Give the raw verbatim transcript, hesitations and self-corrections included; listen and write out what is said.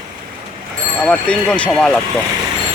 আমার তিন গুণ সময় লাগতো।